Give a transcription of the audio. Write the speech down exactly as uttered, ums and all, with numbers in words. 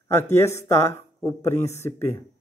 Aqui está o príncipe.